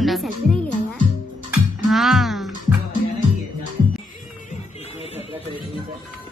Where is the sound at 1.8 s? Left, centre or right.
Centre.